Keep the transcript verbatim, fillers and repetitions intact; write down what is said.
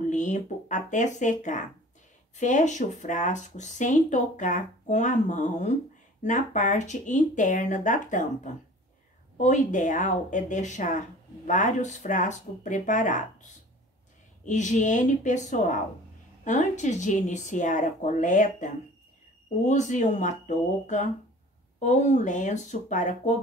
Limpo até secar. Feche o frasco sem tocar com a mão na parte interna da tampa. O ideal é deixar vários frascos preparados. Higiene pessoal. Antes de iniciar a coleta, use uma touca ou um lenço para cobrir.